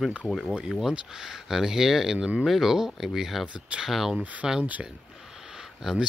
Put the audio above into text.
Call it what you want. And here in the middle we have the town fountain, and this